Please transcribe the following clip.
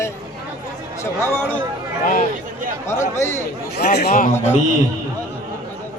સભાવાળું ભરતભાઈ. મળી.